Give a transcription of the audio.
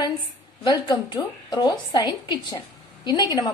Friends, welcome to Rose Sign Kitchen. இன்னைக்கு நம்ம